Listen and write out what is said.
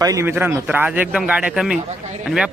पाहिली मित्रांनो, तर आज एकदम गाड्या कमी आणि.